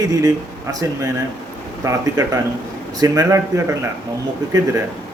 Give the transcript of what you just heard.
രീതിയിൽ ആ സിനിമേനെ താത്തിക്കെട്ടാനും, സിനിമേനെ താത്തിക്കെട്ടാനല്ല, മമ്മൂക്കക്കെതിരെ.